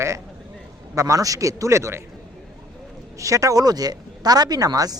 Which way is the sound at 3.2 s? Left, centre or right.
Right.